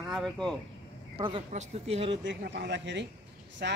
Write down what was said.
उहाँहरूको प्रस्तुतिहरू देख्न पाउँदाखेरि।